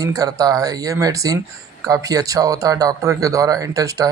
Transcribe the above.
करता है। ये मेडिसिन काफ़ी अच्छा होता है। डॉक्टर के द्वारा।